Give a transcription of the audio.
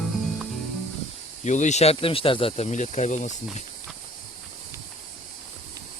Yolu işaretlemişler zaten millet kaybolmasın diye.